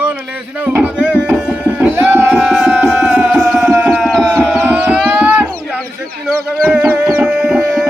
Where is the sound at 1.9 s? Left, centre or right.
Right.